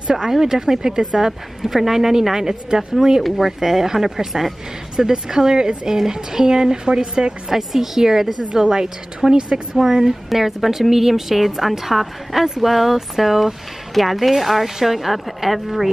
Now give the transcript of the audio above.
So I would definitely pick this up for $9.99. It's definitely worth it, 100%. So this color is in tan 46. I see here, this is the light 26 one. There's a bunch of medium shades on top as well. So yeah, they are showing up everywhere.